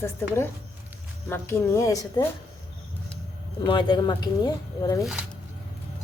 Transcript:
আস্তে করে মাখিয়ে নিয়ে এর সাথে ময়দাকে মাখিয়ে নিয়ে এবার আমি।